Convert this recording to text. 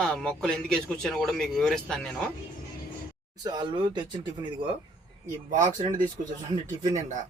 మొక్కలు ఎందుకు వేసుకొచ్చానో కూడా మీకు వివరిస్తాను నేను. వాళ్ళు తెచ్చిన టిఫిన్ ఇదిగో, ఈ బాక్స్ రెండు తీసుకొచ్చారు చూడండి టిఫిన్ నిండా.